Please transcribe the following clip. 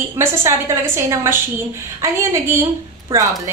Masasabi talaga sa'yo ng machine ano yung naging problem.